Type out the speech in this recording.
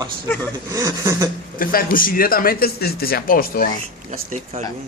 Te fai cusì diretamente, te sei a posto, eh. La steca lunga.